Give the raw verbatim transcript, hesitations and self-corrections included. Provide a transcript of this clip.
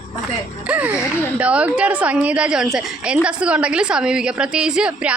Doctor സംഗീത Johnson. എന്ത് അസുഖം ഉണ്ടെങ്കിലും സമീപിക്കുക, പ്രത്യേകിച്ച്.